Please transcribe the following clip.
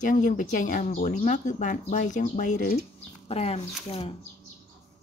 ចឹងយើងបញ្ចេញអា9នេះមកគឺបាន3អញ្ចឹង3ឬ5ចា។